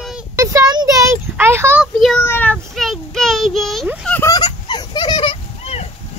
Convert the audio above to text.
Someday, I hope you little big baby.